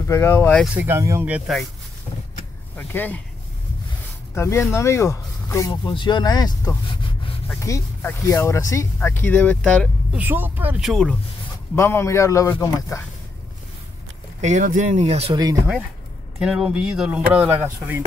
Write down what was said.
Pegado a ese camión que está ahí. Ok. ¿Están viendo, amigos, cómo funciona esto? Aquí, aquí ahora sí, aquí debe estar súper chulo. Vamos a mirarlo a ver cómo está. Ella no tiene ni gasolina, mira. Tiene el bombillito alumbrado de la gasolina.